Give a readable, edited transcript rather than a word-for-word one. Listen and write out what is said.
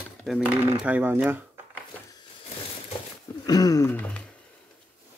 Để mình đi mình thay vào nhá.